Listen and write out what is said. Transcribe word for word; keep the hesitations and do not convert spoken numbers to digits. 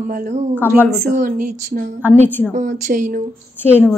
కమ్మలు, రింగ్స్ అన్ని ఇచ్చిన. అన్ని ఇచ్చినావు. చైను. చైను.